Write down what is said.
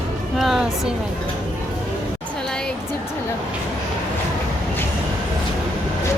हां, सेम आहे. चला, एक्झिट झालं.